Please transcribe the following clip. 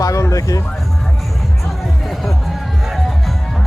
পাগল দেখি।